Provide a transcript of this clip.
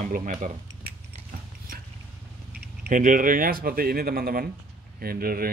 60 meter. Handle ringnya seperti ini teman-teman. Handle.